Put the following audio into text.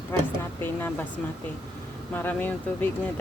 Rice natin na basmati. Marami yung tubig niya.